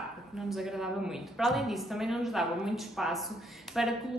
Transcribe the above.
O que não nos agradava muito. Para além disso, também não nos dava muito espaço para colocar.